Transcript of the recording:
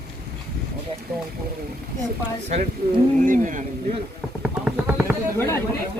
Salad নেবে না, নেবে না।